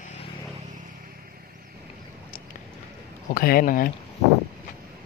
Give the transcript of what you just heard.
OK ហ្នឹងហើយ។